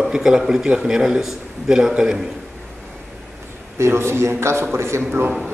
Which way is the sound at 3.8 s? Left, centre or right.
Right.